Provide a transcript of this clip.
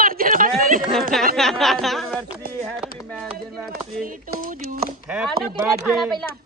Marriage anniversary, happy marriage anniversary to you. Happy birthday.